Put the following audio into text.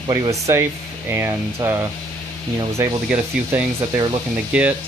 But he was safe and, you know, was able to get a few things that they were looking to get.